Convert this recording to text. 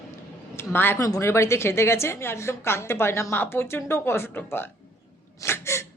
মা এখন বোনের বাড়িতে খেতে গেছে, আমি একদম কাঁদতে পারি না, মা প্রচণ্ড কষ্ট পায়।